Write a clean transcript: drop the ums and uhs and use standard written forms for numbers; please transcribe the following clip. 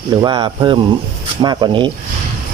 หรือว่าเพิ่มมากกว่านี้